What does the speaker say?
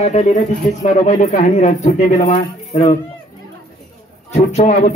लिएर बीचबीचमा रमाइलो कहानी र छुट्ने बेलामा र छुट्छौँ अब।